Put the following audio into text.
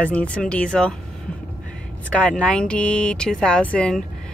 Does need some diesel. It's got 92,000.